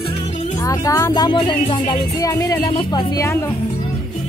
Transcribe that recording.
Acá andamos en Santa Lucía, miren, andamos paseando.